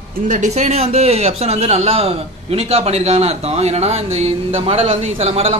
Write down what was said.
இந்த டிசைனே வந்து எப்சன் வந்து நல்லா யூனிக்காக பண்ணியிருக்காங்கன்னு அர்த்தம். என்னன்னா இந்த மாடல் வந்து சில மாடல்லாம்.